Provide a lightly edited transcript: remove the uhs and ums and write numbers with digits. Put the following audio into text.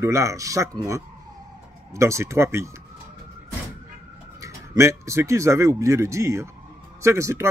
Dollars chaque mois dans ces trois pays. Mais ce qu'ils avaient oublié de dire, c'est que ces trois